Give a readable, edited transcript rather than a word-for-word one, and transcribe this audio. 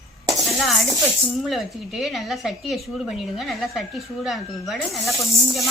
நல்லா அடுப்பை சிம்மில் வச்சுக்கிட்டு நல்லா சட்டியை சூடு பண்ணிவிடுங்க. நல்லா சட்டி சூடானதுக்கு பிற்பாடு நல்லா கொஞ்சமாக.